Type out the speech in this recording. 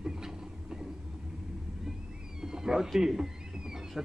Merci.